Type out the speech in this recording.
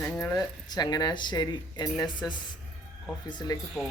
ഞങ്ങൾ ചങ്ങനാശ്ശേരി NSS ഓഫീസിലേക്ക്.